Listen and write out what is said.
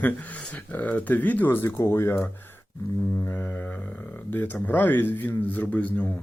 Те відео, з якого я, де я там граю, і він зробив з нього.